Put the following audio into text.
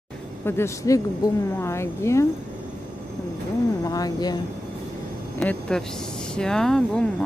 Подошли к бумаге. Бумаге. Это вся бумага.